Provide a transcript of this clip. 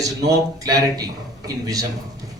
Is no clarity in vision.